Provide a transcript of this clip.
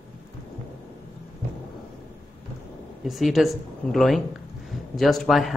You see it is glowing just by